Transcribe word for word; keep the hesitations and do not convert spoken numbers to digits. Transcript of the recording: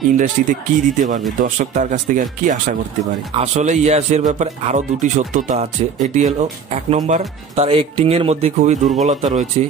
ইন্ডাস্ট্রিতে কি দিতে পারবে? দর্শক তার কাছ থেকে আর কি আশা করতে পারে? আসলে ইয়াসের ব্যাপারে আরো দুটি সত্যতা আছে। এটি হলো এক নম্বর, তার অ্যাক্টিং এর মধ্যে খুবই দুর্বলতা রয়েছে।